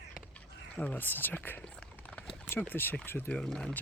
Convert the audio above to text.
Hava sıcak. Çok teşekkür ediyorum ben.